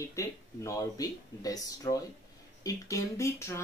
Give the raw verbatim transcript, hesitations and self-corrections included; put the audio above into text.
Nor be destroyed. It can be.